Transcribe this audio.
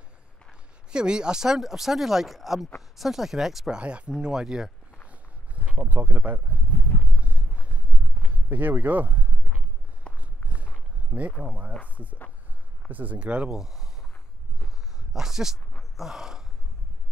Look at me, I'm sounding like an expert. I have no idea what I'm talking about. But here we go. Mate, oh my, this is incredible. That's just, oh.